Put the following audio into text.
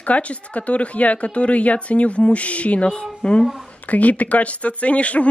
Качеств, которые я ценю в мужчинах. Какие ты качества ценишь в